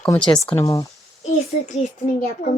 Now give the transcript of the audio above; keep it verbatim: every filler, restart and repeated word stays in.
చేసుకునుము. యేసుక్రీస్తుని జ్ఞాపకం.